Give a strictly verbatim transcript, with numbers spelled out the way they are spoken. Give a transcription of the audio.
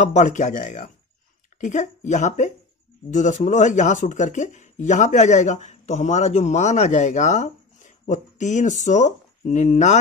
बढ़ के आ जाएगा, ठीक है। यहाँ पे जो दशमलव है यहाँ से उठ करके यहाँ पे आ जाएगा, तो हमारा जो मान आ जाएगा वो तीन सौ निन्यानवे।